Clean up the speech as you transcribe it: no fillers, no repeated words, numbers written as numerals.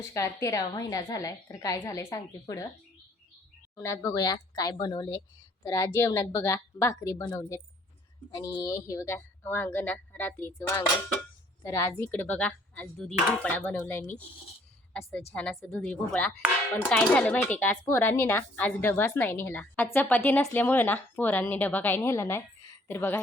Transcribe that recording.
दुष्काळात 13वा महिना झालाय, तर काय झालंय सांगते पुढं. जेवणात बघूया काय बनवलंय. तर आज जेवणात बघा भाकरी बनवलेत आणि हे बघा वांग ना, रात्रीचं वांग. तर आज इकडे बघा, आज दुधी भोपळा बनवलाय मी, असं छान असं दुधी भोपळा. पण काय झालं माहिती आहे का, आज पोरांनी ना आज डबाच नाही नेला. आज चपाती नसल्यामुळे ना पोरांनी डबा काही नेला नाही. तर बघा.